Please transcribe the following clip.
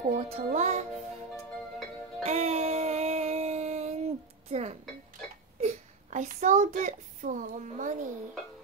Quarter left. And done. I sold it for money.